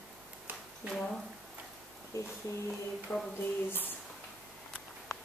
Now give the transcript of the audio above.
You know, he probably is.